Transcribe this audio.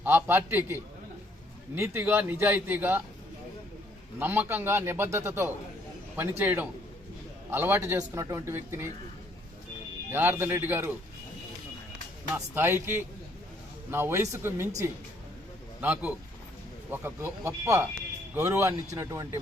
ఆ పార్టీకి నీతిగా, నిజాయితీగా, నమ్మకంగా, నిబద్ధతతో పనిచేయడం అలవాటు చేసుకున్నటువంటి వ్యక్తిని. జనార్దన్ రెడ్డి గారు నా స్థాయికి, నా వయసుకు మించి నాకు ఒక గొప్ప గౌరవాన్ని ఇచ్చినటువంటి.